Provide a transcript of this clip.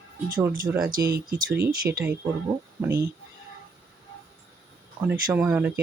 ঝুরঝুরা যেই খিচুড়ি সেটাই করব। মানে অনেক সময় অনেকে।